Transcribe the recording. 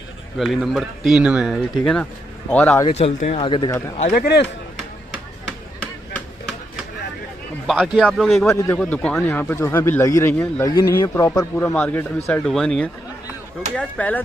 गली नंबर 3 में है ये, ठीक है ना। और आगे चलते हैं, आगे दिखाते हैं। आजा क्रिस। बाकी आप लोग एक बार ये देखो, दुकान यहाँ पे जो है अभी लगी रही है, लगी नहीं है प्रॉपर, पूरा मार्केट अभी सेट हुआ नहीं है, क्योंकि आज पहला।